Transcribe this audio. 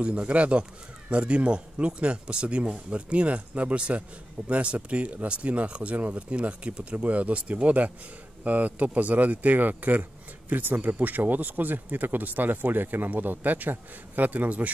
Tudi na gredo naredimo luknje, posadimo vrtnine. Najbolj se obnese pri rastlinah oziroma vrtninah, ki potrebujejo dosti vode. To pa zaradi tega, ker filc nam prepušča vodo skozi, ni tako kot ostale folije, kjer nam voda odteče. Hkrati nam zmanjšuje.